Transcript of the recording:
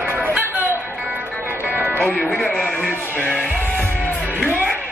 Uh-oh. Oh yeah, we got a lot of hits, man. What?